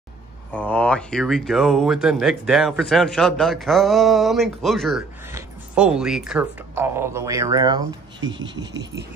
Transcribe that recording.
Oh, here we go with the next down for soundshop.com enclosure. Fully curved all the way around.